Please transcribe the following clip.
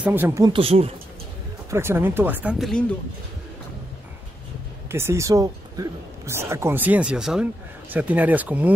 Estamos en Punto Sur, fraccionamiento bastante lindo que se hizo, pues, a conciencia, ¿saben? O sea, tiene áreas comunes.